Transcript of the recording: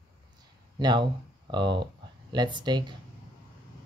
Now let's take